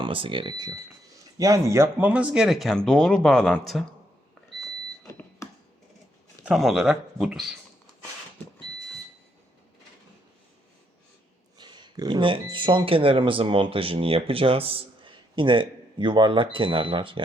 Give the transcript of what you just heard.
Alması gerekiyor. Yani yapmamız gereken doğru bağlantı tam olarak budur. Yine son kenarımızın montajını yapacağız. Yine yuvarlak kenarlar.